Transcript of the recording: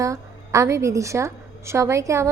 আমি বিদিশা, সবাইকে আমার।